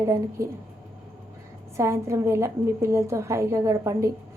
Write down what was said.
చేయడానికి సాయంత్రం వేళ మీ పిల్లలతో హాయిగా గడపండి.